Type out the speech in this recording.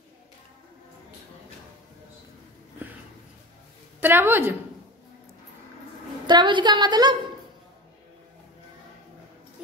त्रिभुज। त्रिभुज का मतलब?